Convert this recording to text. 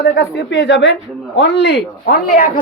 আমাদের কাছ থেকে পেয়ে যাবেন অনলি অনলি।